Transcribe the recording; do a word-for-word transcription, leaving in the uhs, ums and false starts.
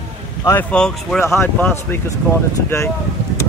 Hi folks, we're at Hyde Park Speakers Corner today.